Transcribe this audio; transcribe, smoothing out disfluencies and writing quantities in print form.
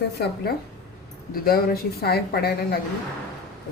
तसं आपलं दुधावर अशी साय पडायला लागली.